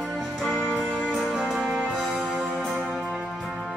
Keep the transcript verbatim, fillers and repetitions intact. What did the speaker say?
(no speech)